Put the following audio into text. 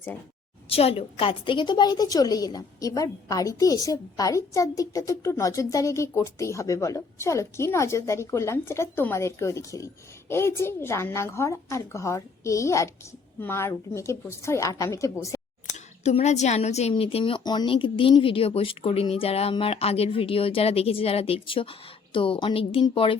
যায়। চলো, কাজ থেকে তো বাড়িতে চলে এলাম, এবার বাড়িতে এসে বাড়ির চারদিকটা তো একটু নজরদারি আগে করতেই হবে বলো। চলো কি নজরদারি করলাম সেটা তোমাদেরকেও দেখিয়ে দিই। এই যে রান্নাঘর আর ঘর, এই আর কি। মা রুটি মেখে বসে, সরি আটা মেখে বসে। তোমরা জানো যে এমনিতে আমি অনেক দিন ভিডিও পোস্ট করিনি, যারা আমার আগের ভিডিও যারা দেখেছে, যারা দেখছো, তো অনেক দিন পরে।